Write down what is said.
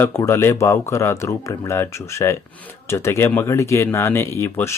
ಕೂಡಲೇ ಭಾವುಕರಾದರು ಪ್ರಮೀಳಾ ಜೋಶಿ. ಜೊತೆಗೆ ಮಗಳಿಗೆ ನಾನೇ ಈ ವರ್ಷ.